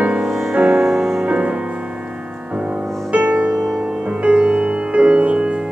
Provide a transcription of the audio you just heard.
(no speech)